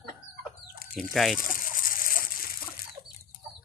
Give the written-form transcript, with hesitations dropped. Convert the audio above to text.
เห็นไก่